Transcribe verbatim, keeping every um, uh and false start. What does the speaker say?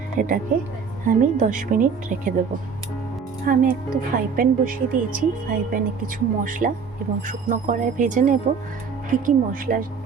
এটাকে আমি দশ মিনিট রেখে দেবো। আমি একটা ফ্রাই প্যান বসিয়ে দিয়েছি। ফ্রাই প্যানে কিছু মশলা এবং শুকনো কড়ায় ভেজে নেব। কী কী মশলা?